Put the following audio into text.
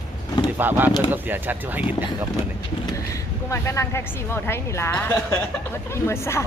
สิฟ้าพาเพื่อนกับเสียชัดที่ว่ากินหยังกับมื้อนี้ กูมันก็นั่งแท็กซี่เมาไทยนี่ล่ะเมื่อปีเมื่อซ่า